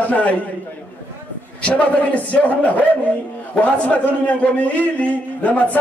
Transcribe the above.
Nayi. Sha ba technicien hula honi, wahatsi madhoni 25.